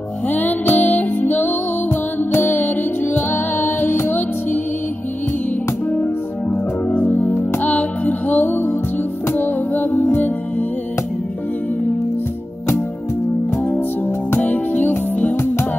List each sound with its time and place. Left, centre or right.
0.3 s music: left
6.5 s music: left
14.3 s music: left